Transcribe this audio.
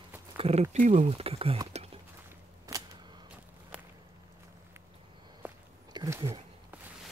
Крапива вот какая тут. Крапива.